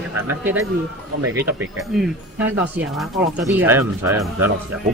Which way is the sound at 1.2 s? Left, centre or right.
Right.